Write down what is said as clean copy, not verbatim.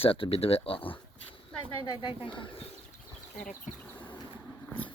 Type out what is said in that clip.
Це тобі диви. О. Дай, дай, дай, дай, дай, дай. Рибки.